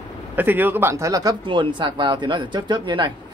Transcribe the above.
Đấy thì như các bạn thấy là cấp nguồn sạc vào thì nó sẽ chớp chớp như thế này.